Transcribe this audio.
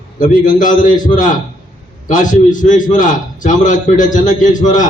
Gavi Gangadhareshwara, Kashi Vishweshwar, Chamarajpet Chennakeshwara.